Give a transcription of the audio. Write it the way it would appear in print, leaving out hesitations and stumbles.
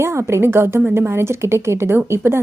அப்படின்னு கௌதம் வந்து மேனேஜர் கிட்ட கேட்டதும் இப்போதான்.